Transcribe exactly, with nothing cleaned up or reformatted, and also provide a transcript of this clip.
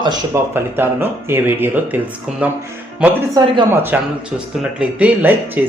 అశుభ ఫలితాలను ఈ వీడియోలో తెలుసుకుందాం. మొదటిసారిగా మా ఛానల్ చూస్తున్నట్లయితే లైక్ చేసి.